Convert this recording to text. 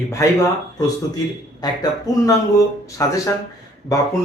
Viva প্রস্তুতির একটা পূর্ণাঙ্গ সাজেশন বা।